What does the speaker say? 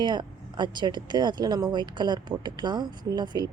அச்செடுத்து அதில் நம்ம white colour போட்டுக்கலாம். ஃபுல்லாக ஃபில்.